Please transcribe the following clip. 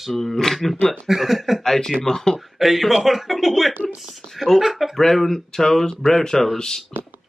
80 mile. 80 mile an hour winds. Oh, brown toes, brow toes.